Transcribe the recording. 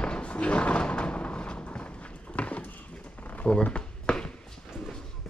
Over.